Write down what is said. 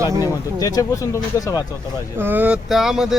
लागणे म्हणतो, त्याच्यापासून तुम्ही कसं वाचवता भाजी? त्यामध्ये.